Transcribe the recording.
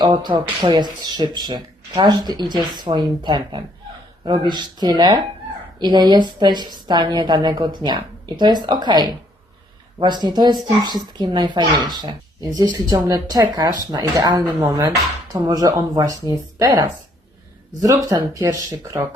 O to, kto jest szybszy. Każdy idzie swoim tempem. Robisz tyle, ile jesteś w stanie danego dnia. I to jest okej. Właśnie to jest w tym wszystkim najfajniejsze. Więc jeśli ciągle czekasz na idealny moment, to może on właśnie jest teraz. Zrób ten pierwszy krok.